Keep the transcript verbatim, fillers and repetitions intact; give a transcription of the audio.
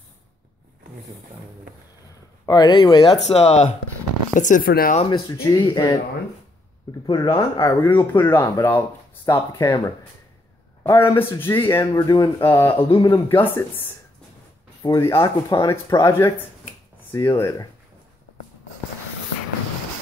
Let me see what time it is. All right, anyway, that's, uh, that's it for now. I'm Mister G, and we can put it on. All right, we're gonna go put it on, but I'll stop the camera. All right, I'm Mister G, and we're doing, uh, aluminum gussets for the aquaponics project. See you later.